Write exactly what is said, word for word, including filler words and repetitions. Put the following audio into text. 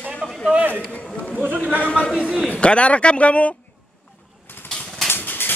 Musuh di belakang partisi. Kada rekam kamu.